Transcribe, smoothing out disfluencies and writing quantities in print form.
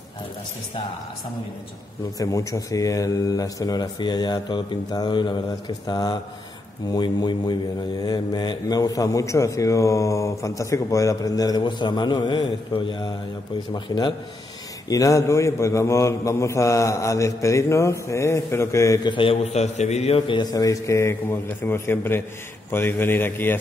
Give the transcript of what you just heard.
La verdad es que está muy bien hecho. Luce mucho así la escenografía, ya todo pintado, y la verdad es que está muy, muy, muy bien. Oye, me ha gustado mucho, ha sido fantástico poder aprender de vuestra mano, ¿eh? Esto ya podéis imaginar. Y nada, tú, oye, pues vamos a despedirnos, ¿eh? Espero que os haya gustado este vídeo, que ya sabéis que, como os decimos siempre, podéis venir aquí a